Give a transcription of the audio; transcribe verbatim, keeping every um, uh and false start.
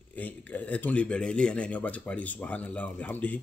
Ẹ tún lè bẹ̀rẹ̀ ilé yẹn náà ní ọba ti parí subhanallah wa bihamdihi.